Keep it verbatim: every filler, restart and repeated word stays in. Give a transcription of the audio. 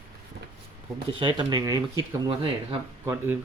ผมจะใช้ตำแหน่งไหนมาคิดคำนวณให้นะครับ ก่อนอื่น